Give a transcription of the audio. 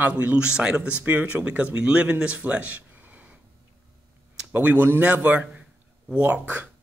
We lose sight of the spiritual because we live in this flesh. But we will never walk.